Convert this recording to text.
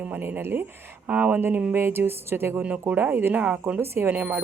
ಮನೆಯಲ್ಲಿ ಆ ಒಂದು ನಿಂಬೆ ಜ್ಯೂಸ್ ಜೊತೆಗೂ ಕೂಡ ಇದನ್ನು ಹಾಕ್ಕೊಂಡು ಸೇವನೆ ಮಾಡಿ.